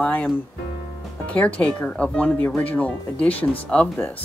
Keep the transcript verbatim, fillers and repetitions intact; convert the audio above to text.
I am a caretaker of one of the original editions of this.